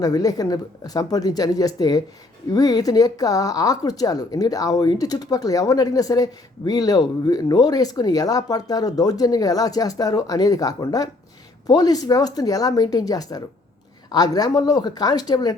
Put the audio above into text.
విలేకరిని సంప్రదించి అని చేస్తే ఇవి ఇతని యొక్క ఆకృత్యాలు. ఎందుకంటే ఆ ఇంటి చుట్టుపక్కల ఎవరిని అడిగినా సరే వీళ్ళు నోరు వేసుకుని ఎలా పడతారో, దౌర్జన్యంగా ఎలా చేస్తారో అనేది కాకుండా పోలీస్ వ్యవస్థను ఎలా మెయింటైన్ చేస్తారు, ఆ గ్రామంలో ఒక కానిస్టేబుల్.